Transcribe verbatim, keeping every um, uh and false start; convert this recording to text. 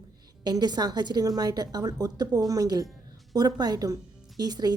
എന്റെ സാഹചര്യങ്ങളുമായിട്ട് അവൾ ഒത്തുപോകുമെങ്കിൽ ഉറപ്പായിട്ടും ഈ സ്ത്രീ.